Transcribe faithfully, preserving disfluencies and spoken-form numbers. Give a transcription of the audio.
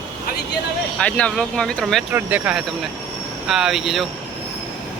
આજના વ્લોગમાં મિત્રો મેટ્રો જ દેખાશે તમને. આ આવી ગઈ જો.